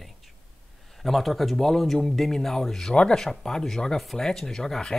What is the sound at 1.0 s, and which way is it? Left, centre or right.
Speech, centre.